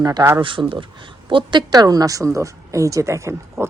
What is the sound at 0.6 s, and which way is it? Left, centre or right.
Speech, right.